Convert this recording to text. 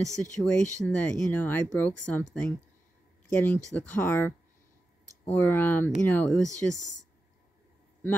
A situation that, you know, I broke something getting to the car, or, you know, it was just